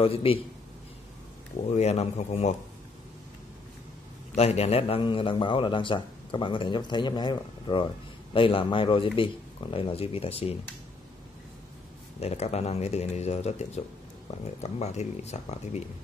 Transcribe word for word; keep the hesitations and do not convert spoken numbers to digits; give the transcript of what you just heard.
u ét bê của vê năm không không một. Đây, đèn led đang đang báo là đang sạc, các bạn có thể nhấp thấy nhấp nháy rồi. Đây là micro u ét bê, còn đây là u ét bê Type C này. Đây là cáp đa năng đến từ Energizer, rất tiện dụng. Bạn có thể cắm ba thiết bị, sạc ba thiết bị.